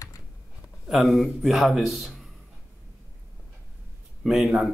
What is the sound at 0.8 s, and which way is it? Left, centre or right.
A man's voice, centre.